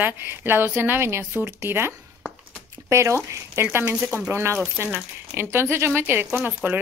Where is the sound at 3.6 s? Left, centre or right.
Right.